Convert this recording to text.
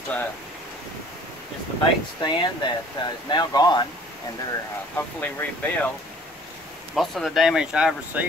Is the bait stand that is now gone, and they're hopefully rebuilt. Most of the damage I've received.